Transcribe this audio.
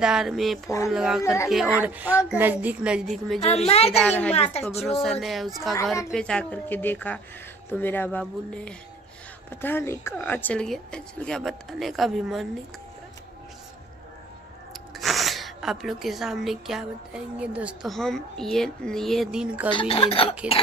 में फ़ोन लगा करके और नज़दीक नज़दीक में जो रिश्तेदार है जिस पर भरोसा नहीं है उसका घर पे जा कर के देखा तो मेरा बाबू नहीं है। पता नहीं कहाँ चल गया, नहीं चल गया, बताने का भी मन नहीं कर रहा। आप लोग के सामने क्या बताएंगे दोस्तों, हम ये दिन कभी नहीं देखे।